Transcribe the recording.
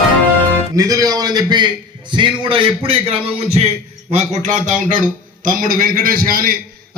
నిధులు కావాలని చెప్పి సీన్ కూడా ఎప్పుడు ఈ గ్రామం నుంచి మా కొట్లాడుతూ ఉంటాడు. తమ్ముడు వెంకటేష్ కానీ.